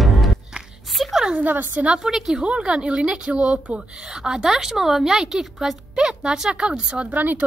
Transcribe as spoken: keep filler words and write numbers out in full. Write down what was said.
Siguran sam da vas je napao neki huligan ili neki lopov. A danas ćemo vam ja i Kik pokazati pet načina kako da se odbranite.